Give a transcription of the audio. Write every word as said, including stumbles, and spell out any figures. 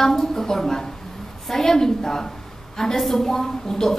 Tamu kehormat, saya minta anda semua untuk.